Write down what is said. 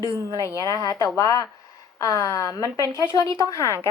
ดึงอะไรอย่างเงี้ยนะคะ แต่ว่า มันเป็นแค่ช่วงที่ต้องห่างกัน